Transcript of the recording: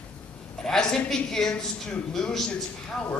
And as it begins to lose its power,